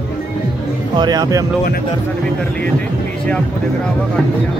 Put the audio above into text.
और यहाँ पे हम लोगों ने दर्शन भी कर लिए थे। पीछे आपको दिख रहा होगा खाटू श्याम।